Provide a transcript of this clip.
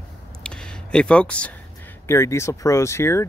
Hey folks, Gary Diesel Pros here.